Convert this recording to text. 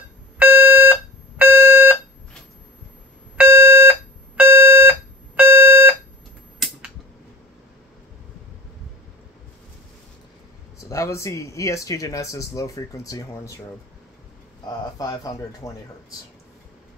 So that was the EST Genesis low frequency horn strobe, 520 hertz.